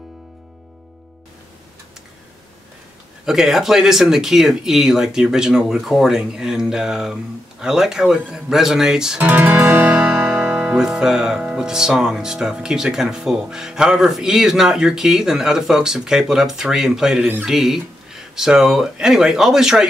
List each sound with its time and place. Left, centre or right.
3.3 s speech: centre
9.2 s guitar: right; by 11.4 s centre
11.5 s speech: centre